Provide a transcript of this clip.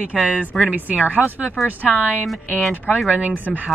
Because we're gonna be seeing our house for the first time and probably renting some